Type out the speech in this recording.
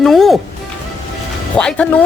นู ควายธนู